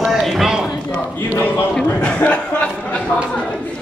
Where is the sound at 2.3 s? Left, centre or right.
Left.